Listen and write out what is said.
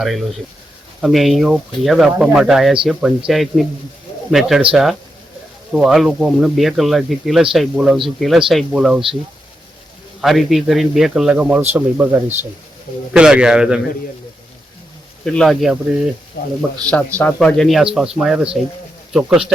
મારેલો છે. અમે અહીંયા ફરિયાદ આપવા માટે આવ્યા છીએ, પંચાયતની મેટર છે આ. તો આ લોકો અમને 2 કલાકથી પેલા સાહેબ બોલાવશે, પેલા સાહેબ બોલાવશે, આ રીતે કરીને 2 કલાક અમારો સમય બગાડે છે. કેટલા વાગે આવ્યા તમે? કેટલા વાગે? આપણે લગભગ 7 વાગ્યાની આસપાસમાં આવ્યા હતા સાહેબ, ચોક્કસ.